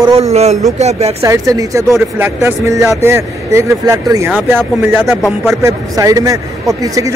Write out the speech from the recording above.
Overall look है। Back side से नीचे दो रिफ्लेक्टर्स मिल जाते हैं, एक रिफ्लेक्टर यहाँ पे आपको मिल जाता है बम्पर पे साइड में, और पीछे की जो